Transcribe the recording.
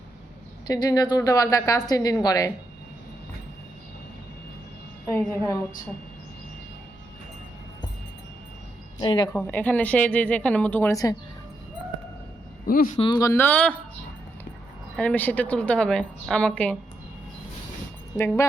Tintin যত উল্টো পাল্টা কাজ টিনটিন করে। এই যে এখানে মুছছে, এই দেখো এখানে সে যে এখানে মতো করেছে। হুম, গন্ধ। সেটা তুলতে হবে আমাকে, দেখবা।